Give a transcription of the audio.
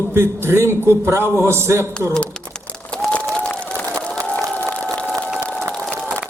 Підтримку правого сектору.